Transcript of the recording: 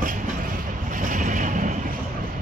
(no speech)